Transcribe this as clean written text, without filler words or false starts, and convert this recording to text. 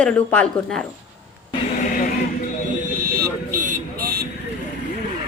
తదితరులు పాల్గొన్నారు.